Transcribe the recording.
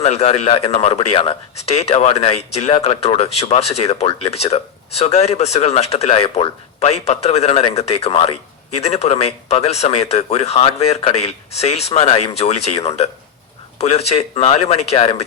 നൽകാറില്ല എന്ന മറുപടിയാണ് സ്റ്റേറ്റ് അവാർഡിനായി ജില്ലാ കളക്ടറോട് ശുപാർശ ചെയ്തപ്പോൾ ലഭിച്ചത്. സ്വകാര്യ ബസ്സുകൾ നഷ്ടത്തിലായപ്പോൾ പൈ പത്രവിതരണ രംഗത്തേക്ക് മാറി. ഇതിനു പുറമെ പകൽ സമയത്ത് ഒരു ഹാർഡ്വെയർ കടയിൽ സെയിൽസ്മാനായും ജോലി ചെയ്യുന്നുണ്ട്. പുലർച്ചെ 4 മണിക്ക് ആരംഭിച്ച.